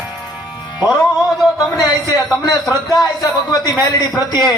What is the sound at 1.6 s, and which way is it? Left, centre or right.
Speech, left.